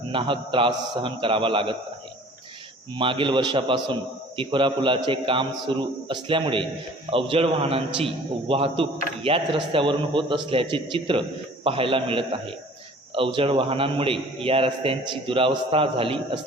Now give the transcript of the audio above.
नाहक त्रास सहन करावा लागत आहे. मागील वर्षापासून तिखोरा पुलाचे काम सुरू असल्यामुळे अवजड वाहनांची वाहतूक याच रस्त्यावरून होत असल्याचे चित्र पाहायला मिळत आहे. अवजड वाहनांमुळे या रस्त्यांची दुरावस्था झाली.